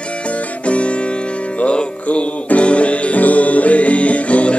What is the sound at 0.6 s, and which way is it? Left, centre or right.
Music, left.